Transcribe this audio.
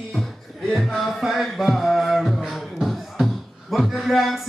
There are five boroughs, but the Bronx.